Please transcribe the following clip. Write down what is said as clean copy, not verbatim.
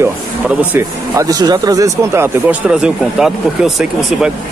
Ó, para você. Ah, deixa eu já trazer esse contato. Eu gosto de trazer o contato porque eu sei que você vai.